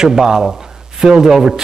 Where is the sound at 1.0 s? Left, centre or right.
Right.